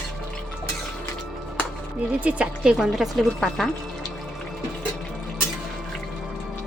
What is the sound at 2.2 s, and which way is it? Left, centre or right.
Speech, right.